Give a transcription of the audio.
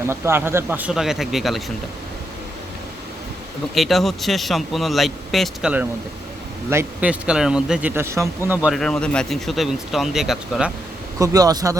মাত্র 8500 টাকায় থাকবে এই কালেকশনটা। এবং এটা হচ্ছে সম্পূর্ণ লাইট পেস্ট কালারের মধ্যে, লাইট পেস্ট কালারের মধ্যে, যেটা সম্পূর্ণ বডিটার মধ্যে ম্যাচিং সুতো এবং স্টোন দিয়ে কাজ করা, খুবই অসাধারণ।